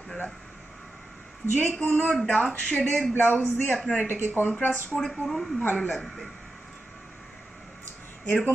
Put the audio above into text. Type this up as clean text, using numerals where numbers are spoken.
আপনারা যে কোনো ডার্ক শেডের ব্লাউজ দিয়ে আপনারা এটাকে কন্ট্রাস্ট করে পরুন, ভালো লাগবে। এরকম।